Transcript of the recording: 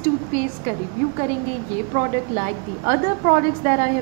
Toothpaste का review करेंगे। ये product like the other products that I have।